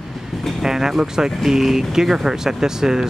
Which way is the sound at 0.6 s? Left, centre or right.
Centre.